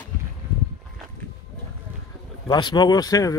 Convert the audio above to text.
Was mag auch sein.